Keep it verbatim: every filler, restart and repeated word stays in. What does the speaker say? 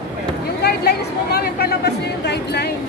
Yung guidelines mo, ma'am, yung palabas niyo yung guidelines.